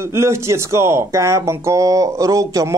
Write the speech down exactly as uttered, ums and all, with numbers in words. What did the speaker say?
លើសជាតិស្ករ ការបង្ករោគច្រមុះ។